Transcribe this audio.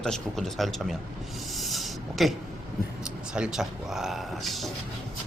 싶을 건데 4일차면. 오케이. 4일차. 와, 씨.